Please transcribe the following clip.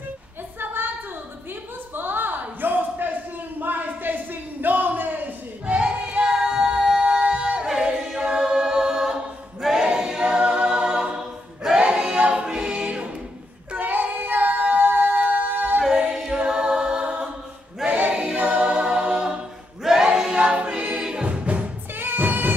Esabantu, the people's voice. Your station, my station, no nation. Radio, radio, radio, Radio Freedom. Radio, radio, radio, Radio Freedom.